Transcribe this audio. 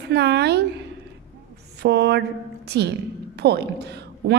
9 14.